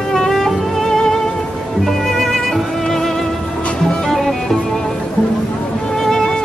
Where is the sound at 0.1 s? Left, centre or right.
Centre.